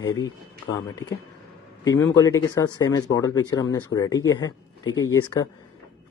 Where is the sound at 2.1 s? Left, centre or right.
Centre.